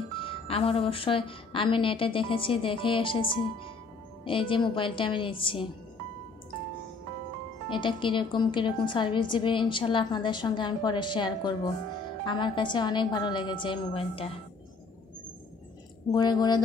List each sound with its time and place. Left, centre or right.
0.2 s a woman's voice: left
7.7 s a woman's voice: centre
16.1 s speech: centre